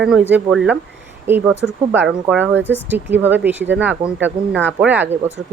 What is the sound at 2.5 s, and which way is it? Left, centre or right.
Speech, right.